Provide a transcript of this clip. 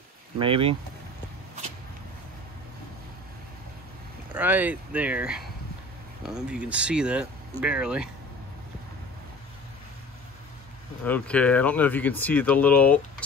Maybe. Right there. I don't know if you can see that, barely. Okay, I don't know if you can see the little